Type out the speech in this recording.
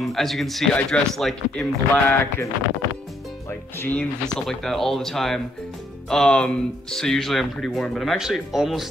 As you can see, I dress like in black and like jeans and stuff like that all the time. So usually I'm pretty warm, but I'm actually almost